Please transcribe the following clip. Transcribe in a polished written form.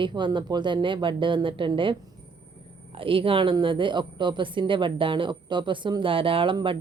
Leaf വന്നപ്പോൾ തന്നെ bud വന്നിട്ടുണ്ട്. ഈ കാണുന്നത് ഒക്ടോപ്പസിൻ്റെ ബഡാണ്. ഒക്ടോപ്പസും ധാരാളം ബഡ്